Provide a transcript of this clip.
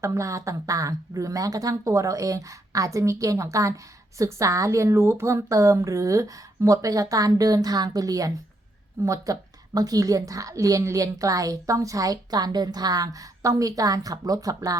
ตำราต่างๆ หรือแม้กระทั่งตัวเราเอง อาจจะมีเกณฑ์ของการศึกษาเรียนรู้เพิ่มเติม หรือหมดไปกับการเดินทางไปเรียน หมดกับบางทีเรียนไกลต้องใช้การเดินทาง ต้องมีการขับรถขับลา